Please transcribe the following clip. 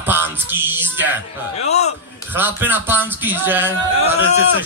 Pánský jízdě. Jo. Chlapi na pánský jízdě, tady ty seš.